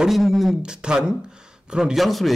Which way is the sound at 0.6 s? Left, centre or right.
Right.